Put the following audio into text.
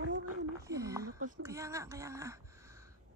Kaya nga, kaya nga.